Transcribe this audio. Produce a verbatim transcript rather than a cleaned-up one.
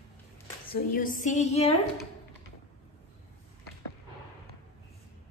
So you see here.